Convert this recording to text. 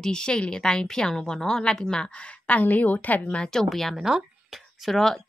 ဒီ shape လေးအတိုင်းဖြစ်အောင်လို့ပေါ့နော်လိုက်ပြီးမှတိုင်လေးကိုထပ်ပြီးမှကျုံပေးရမယ်နော်။ဆိုတော့